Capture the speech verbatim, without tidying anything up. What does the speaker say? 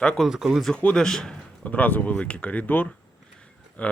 Так, коли, коли заходиш, одразу великий коридор.